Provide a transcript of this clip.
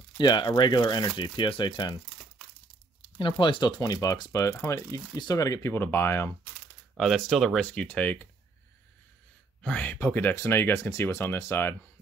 Yeah, a regular energy, PSA 10. You know, probably still 20 bucks, but how many, you still got to get people to buy them. That's still the risk you take. All right, Pokedex. So now you guys can see what's on this side.